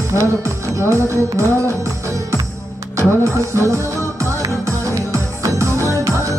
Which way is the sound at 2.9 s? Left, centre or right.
Right.